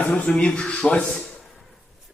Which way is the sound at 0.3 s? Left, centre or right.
Centre.